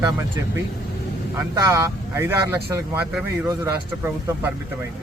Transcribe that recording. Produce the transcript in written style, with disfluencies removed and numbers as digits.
అని చెప్పి అంతా 5-6 లక్షలకు మాత్రమే ఈరోజు రాష్ట్ర ప్రభుత్వం పరిమితమైంది.